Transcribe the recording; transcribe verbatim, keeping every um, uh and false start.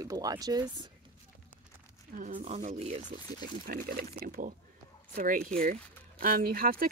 Blotches um, on the leaves. Let's see if I can find a good example. So right here, um, you have to